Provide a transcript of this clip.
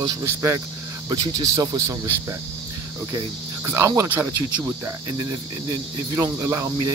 Respect, but treat yourself with some respect, okay? Because I'm going to try to treat you with that. And then if you don't allow me